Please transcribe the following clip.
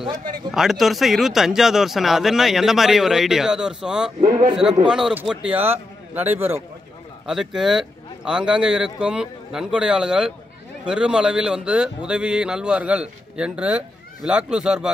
அடுத்த வருஷம் 25வது வருஷம். அது என்ன எந்த மாதிரி ஒரு ஐடியா? 25வது வருஷம் சிறப்பான ஒரு போட்டியாக நடைபெறும். அதுக்கு ஆங்காங்கே இருக்கும் நன்கொடையாளர்கள் பெருமளவில் வந்து உதவியை நல்வார்கள் என்று விழாக்குழு சார்பாக.